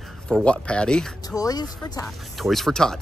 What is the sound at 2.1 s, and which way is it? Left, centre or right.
Speech, centre.